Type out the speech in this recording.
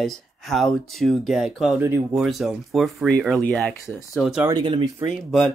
How to get Call of Duty Warzone for free early access. So it's already going to be free, but